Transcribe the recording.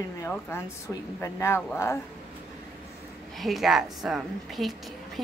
Milk unsweetened vanilla. He got some